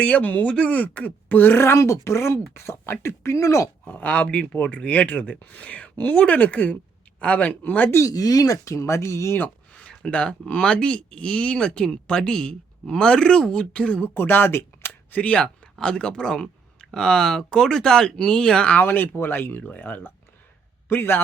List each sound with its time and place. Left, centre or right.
0.0 s speech: left
3.8 s speech: left
8.0 s speech: left
9.7 s speech: centre
14.1 s speech: left
15.1 s speech: left
18.7 s a man's voice: left